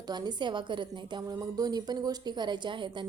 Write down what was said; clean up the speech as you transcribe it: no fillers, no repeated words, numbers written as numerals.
आणि सेवा करत नाही. त्यामुळे मग दोन्ही पण गोष्टी करायच्या आहेत. आणि.